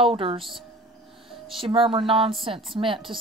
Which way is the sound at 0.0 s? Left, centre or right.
Right.